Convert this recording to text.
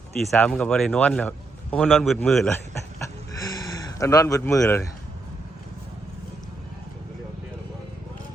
ตี 3มันก็บ่ได้นอนแล้ว เพราะมันนอนมืดมือเลย มันนอนมืดมือเลย